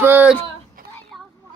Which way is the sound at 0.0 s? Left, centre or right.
Right.